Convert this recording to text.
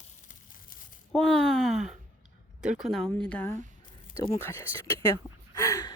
와, 뚫고 나옵니다. 조금 가려줄게요.